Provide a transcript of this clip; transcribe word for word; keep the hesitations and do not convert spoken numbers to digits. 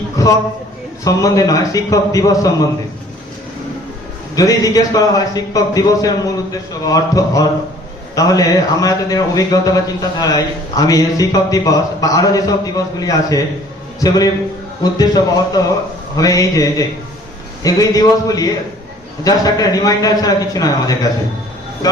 শিক্ষক সম্বন্ধে নয়, শিক্ষক দিবস সম্বন্ধে। যদি জিজ্ঞেস করা হয় শিক্ষক দিবসের মূল উদ্দেশ্য বা অর্থ, তাহলে আমার এতদিনের অভিজ্ঞতা বা চিন্তাধারায় আমি শিক্ষক দিবস বা আরো যেসব দিবসগুলি আছে সেগুলির উদ্দেশ্য বা অর্থ হবে এই যে যে এগুলি দিবসগুলি জাস্ট একটা রিমাইন্ডার ছাড়া কিছু নয় আমাদের কাছে।